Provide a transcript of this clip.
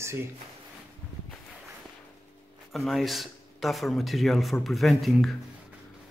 See a nice tougher material for preventing.